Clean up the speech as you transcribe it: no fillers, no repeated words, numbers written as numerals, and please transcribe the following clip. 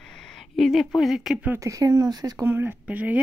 Y después hay que protegernos, es como las perrerías.